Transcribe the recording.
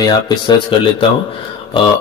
यहाँ पे सर्च कर लेता हूँ।